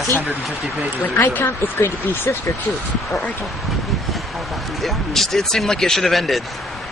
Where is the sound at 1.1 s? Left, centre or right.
Left.